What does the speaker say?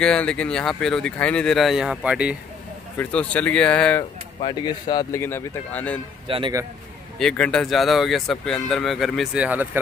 लेकिन यहाँ पे लोग दिखाई नहीं दे रहा है। यहाँ पार्टी फिर तो चल गया है पार्टी के साथ, लेकिन अभी तक आने जाने का 1 घंटा से ज़्यादा हो गया। सबको अंदर में गर्मी से हालत ख़राब।